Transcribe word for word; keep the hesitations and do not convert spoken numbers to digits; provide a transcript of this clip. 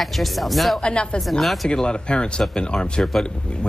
Yourself. Not, so enough is enough. Not to get a lot of parents up in arms here, but when